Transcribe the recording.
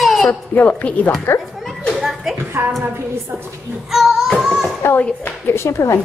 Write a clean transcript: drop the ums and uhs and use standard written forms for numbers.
For your PE locker. That's for my PE locker. Hi, my PE sucks. Oh. Ellie, get your shampoo, honey.